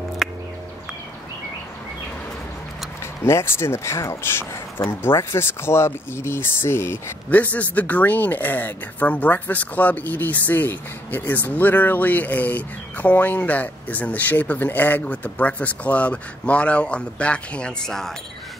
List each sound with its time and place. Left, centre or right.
3.3 s speech: left
7.2 s speech: centre